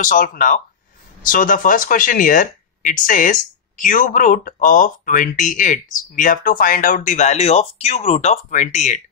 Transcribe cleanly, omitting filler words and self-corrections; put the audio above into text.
Solve now. So the first question here, it says cube root of 28. We have to find out the value of cube root of 28.